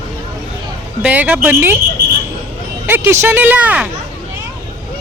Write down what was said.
ಬೇಗ ಬನ್ನಿ. ಏ ಕಿಶನ್ ಇಲ್ಲ.